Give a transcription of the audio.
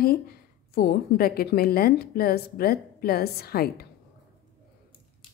है? 4 ब्रैकेट में length plus breadth plus height.